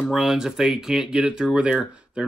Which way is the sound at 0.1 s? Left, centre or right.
Centre.